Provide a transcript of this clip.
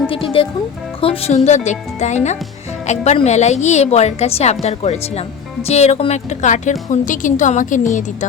খুন্তিটি দেখুন, খুব সুন্দর দেখতে, তাই না? একবার মেলায় গিয়ে বরের কাছে আবদার করেছিলাম যে এরকম একটা কাঠের খুন্তি কিন্তু আমাকে নিয়ে দিতে।